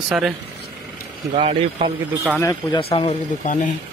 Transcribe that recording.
सारे गाड़ी, फल की दुकानें, पूजा सामग्री की दुकानें हैं।